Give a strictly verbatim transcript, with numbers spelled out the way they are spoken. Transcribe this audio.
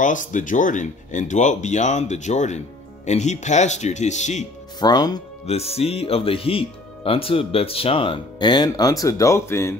Crossed the Jordan and dwelt beyond the Jordan. And he pastured his sheep from the sea of the heap unto Bethshan, and unto Dothan.